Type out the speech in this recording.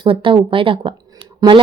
स्वतः उपाय दाखवा. मला.